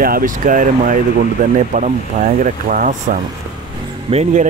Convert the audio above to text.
ആവിഷ്കാരമായത് കൊണ്ട് തന്നെ പടം ഭയങ്കര ക്ലാസ്സാണ്. മെയിൻ.